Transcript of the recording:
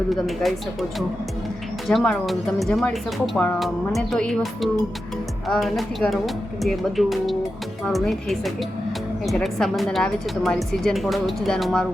બધું તમે કરી શકો છો. જમાડવું હોય તો તમે જમાડી શકો, પણ મને તો એ વસ્તુ નથી કરવું કે બધું મારું નહીં થઈ શકે, કેમ કે રક્ષાબંધન આવે છે તો મારી સિઝન પણ ઓચિંતાનું મારું.